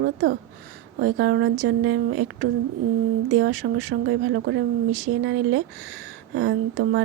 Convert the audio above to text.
তো ওই কারণের জন্যে একটু দেওয়ার সঙ্গে সঙ্গে ভালো করে মিশিয়ে না নিলে তোমার।